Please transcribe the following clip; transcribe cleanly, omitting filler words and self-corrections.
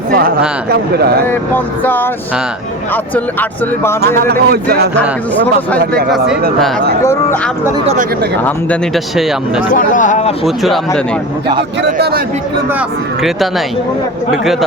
হ্যাঁ। 50, 48, 48, 52 এটা কিনছি। আর কিছু ছোট সাইজ দেখতেছি। আজকে গরুর আমদানিটা দেখেন না কেন? আমদানিটা সেই আমদানি, প্রচুর আমদানি। কিন্তু ক্রেতা নাই, বিক্রেতা আছে। ক্রেতা নাই, বিক্রেতা।